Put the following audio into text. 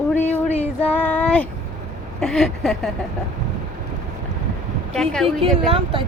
উড়ি উড়ি যায়। কি কি কিনলাম তাই।